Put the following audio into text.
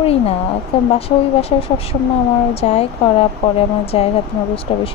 করি না, কারণ ওই বাসায় সবসময় আমার যাই করা পরে আমার জায়ের হাতে নুডলসটা বেশি।